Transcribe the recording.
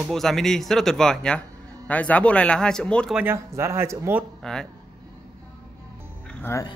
Một bộ dàn mini rất là tuyệt vời nhá. Đấy, giá bộ này là 2,1 triệu các bác nhá, giá là 2,1 triệu. Đấy. Đấy.